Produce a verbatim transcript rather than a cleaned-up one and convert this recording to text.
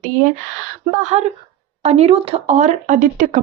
है। बाहर अनिरुद्ध और आदित्य।